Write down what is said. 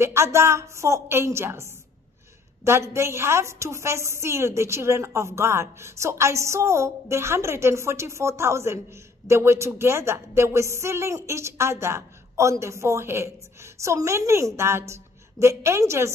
The other four angels, that they have to first seal the children of God. So I saw the 144,000, they were together. They were sealing each other on the foreheads. So meaning that the angels